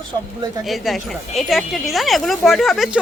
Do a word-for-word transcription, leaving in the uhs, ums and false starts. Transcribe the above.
সবগুলোই থাকবে। এই দেখেন, এটা একটা ডিজাইন, এগুলো বডি হবে।